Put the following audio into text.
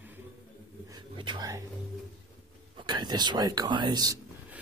Which way? We'll go this way, guys.